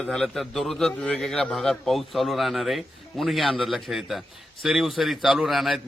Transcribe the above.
झालं तर दररोजच वेगवेगळ्या भागात पाऊस चालू राहणार आहे, म्हणून हे अंदाज लक्षात येतात. सरी उसरी चालू राहणार आहेत.